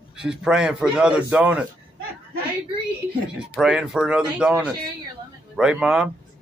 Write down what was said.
She's praying for another donut. I agree. She's praying for another donut. Thanks for sharing your lemon with me. Right, Mom?